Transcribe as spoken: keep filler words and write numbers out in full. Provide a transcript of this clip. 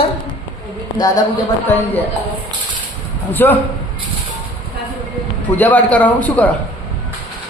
દાદા પૂજા પાઠ કરીને જાય. શું પૂજા પાઠ કરો? શું કરો?